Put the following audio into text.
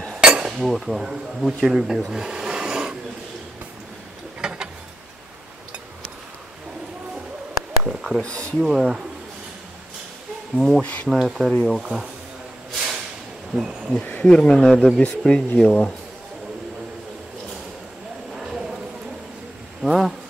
Вот вам, будьте любезны. Какая красивая, мощная тарелка. И фирменная до беспредела. А?